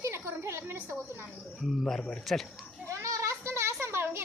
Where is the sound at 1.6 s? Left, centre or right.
Centre.